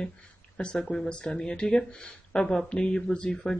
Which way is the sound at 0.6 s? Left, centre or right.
Centre.